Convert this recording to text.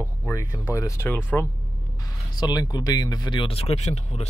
Where you can buy this tool from. So the link will be in the video description with a